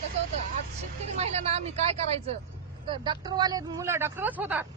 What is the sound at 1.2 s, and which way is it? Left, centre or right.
Speech, right.